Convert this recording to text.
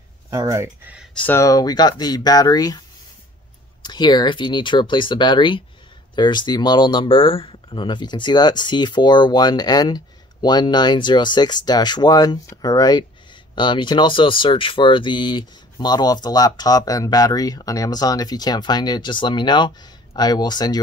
All right, so we got the battery here. If you need to replace the battery, there's the model number. I don't know if you can see that, C41N1906-1. All right. You can also search for the model of the laptop and battery on Amazon. If you can't find it, just let me know. I will send you